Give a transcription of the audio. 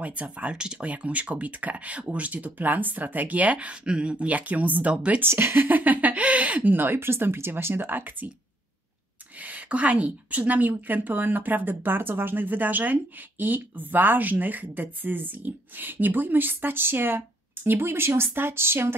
Zawalczyć o jakąś kobitkę. Ułożycie tu plan, strategię, jak ją zdobyć. No i przystąpicie właśnie do akcji. Kochani, przed nami weekend pełen naprawdę bardzo ważnych wydarzeń i ważnych decyzji. Nie bójmy się stać się.